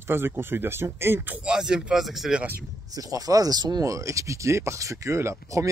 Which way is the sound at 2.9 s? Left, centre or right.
Right.